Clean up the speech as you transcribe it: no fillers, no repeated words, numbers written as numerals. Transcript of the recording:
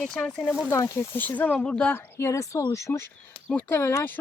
Geçen sene buradan kesmişiz ama burada yarası oluşmuş. Muhtemelen şu.